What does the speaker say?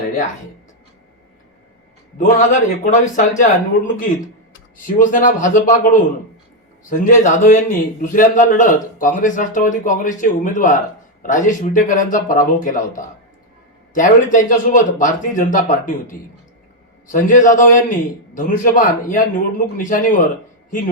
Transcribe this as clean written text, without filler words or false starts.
आलेले आहेत. 2019 सालच्या निवडणुकीत शिवसेना भाजपाकडून संजय जाधव यांनी दुसऱ्यांदा लढत काँग्रेस राष्ट्रवादी काँग्रेसचे उमेदवार राजेश विटेकर यांचा पराभव केला होता. त्यावेळी त्यांच्यासोबत भारतीय जनता पार्टी होती. संजय जाधव यांनी धनुष्यबाण या निवडणूक निशाणीवर ही.